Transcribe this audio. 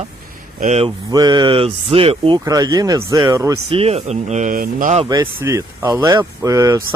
З України, з Русі на весь світ. Але